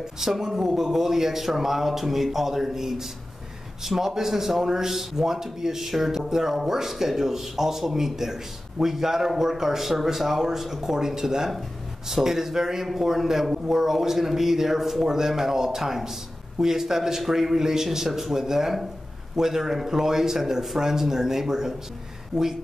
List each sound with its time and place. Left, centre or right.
0.2 s speech: centre